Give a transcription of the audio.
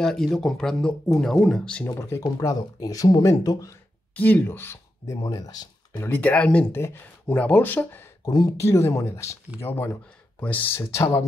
Ido comprando una a una, sino porque he comprado en su momento kilos de monedas. Pero literalmente, una bolsa con un kilo de monedas. Y yo, bueno, pues echaba.